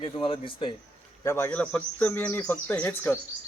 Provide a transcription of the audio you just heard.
हे तुम्हाला दिसतंय, या बागेला फक्त मी आणि फक्त हेच खत.